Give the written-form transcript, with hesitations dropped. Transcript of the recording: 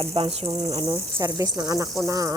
Advance yung ano, service ng anak ko na.